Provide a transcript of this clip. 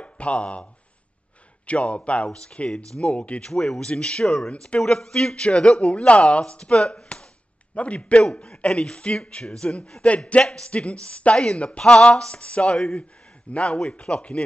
Path. Job, house, kids, mortgage, wills, insurance, build a future that will last, but nobody built any futures and their debts didn't stay in the past, so now we're clocking in.